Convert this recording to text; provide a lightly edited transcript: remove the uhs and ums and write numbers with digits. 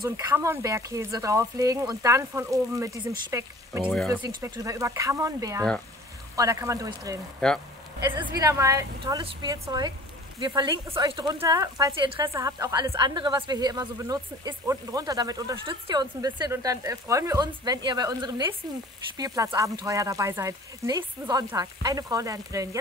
So einen Camembert-Käse drauflegen und dann von oben mit diesem Speck, mit diesem flüssigen Speck drüber, über Camembert. Ja. Oh, da kann man durchdrehen. Ja. Es ist wieder mal ein tolles Spielzeug. Wir verlinken es euch drunter, falls ihr Interesse habt. Auch alles andere, was wir hier immer so benutzen, ist unten drunter. Damit unterstützt ihr uns ein bisschen und dann freuen wir uns, wenn ihr bei unserem nächsten Spielplatzabenteuer dabei seid. Nächsten Sonntag. Eine Frau lernt grillen.